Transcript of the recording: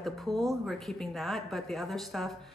The pool, we're keeping that, but the other stuff,